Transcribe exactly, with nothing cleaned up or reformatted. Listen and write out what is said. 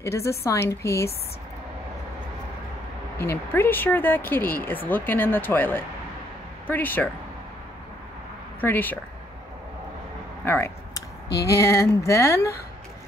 It is a signed piece. And I'm pretty sure that kitty is looking in the toilet. Pretty sure. Pretty sure. All right. And then